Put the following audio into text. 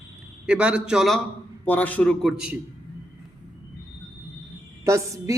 এবার চলো পড়া শুরু করছি।